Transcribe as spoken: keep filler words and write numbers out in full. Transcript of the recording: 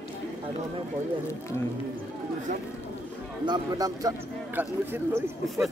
Nam ko nam chak kat musin loi.